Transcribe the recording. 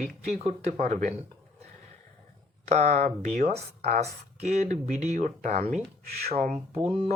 বিক্রি করতে পারবেন। তা ভিউয়ার্স, আজকের ভিডিওটা আমি সম্পূর্ণ।